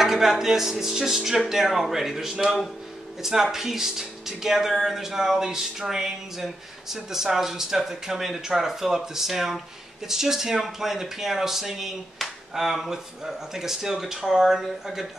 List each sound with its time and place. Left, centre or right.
0.0 s speech: centre
1.6 s speech: centre